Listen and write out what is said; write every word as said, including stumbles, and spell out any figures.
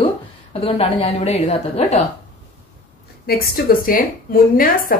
അതുകൊണ്ടാണ് ഞാനിവിടെ എഴുതാത്തത് കേട്ടോ. Next question, Munna.